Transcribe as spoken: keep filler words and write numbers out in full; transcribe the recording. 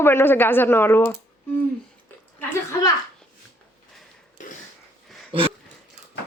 બન્યો છે ગાજરનો હલવો. ગાજર ખાવા.